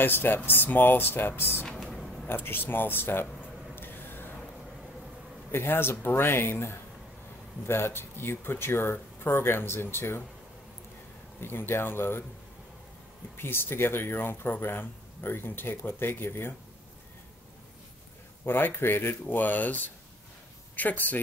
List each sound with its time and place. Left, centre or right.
0.0 s speech: left
1.9 s a sound: centre
2.2 s speech: left
3.7 s a sound: left
5.5 s speech: left
11.4 s speech: left
13.4 s speech: left
18.4 s speech: left